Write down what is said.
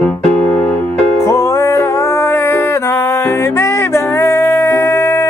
越えられない baby。